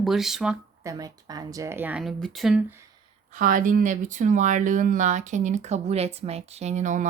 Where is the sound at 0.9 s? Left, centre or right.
Centre.